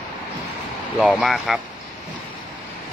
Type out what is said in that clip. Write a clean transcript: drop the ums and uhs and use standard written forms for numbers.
หล่อมากครับ